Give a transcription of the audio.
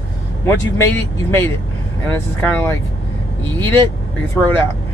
Once you've made it, you've made it. And this is kind of like, you eat it or you throw it out.